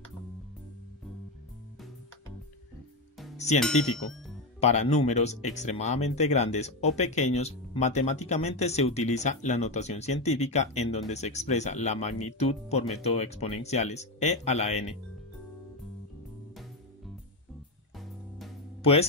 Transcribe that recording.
Científico. Para números extremadamente grandes o pequeños, matemáticamente se utiliza la notación científica en donde se expresa la magnitud por método de exponenciales, e a la n. Puedes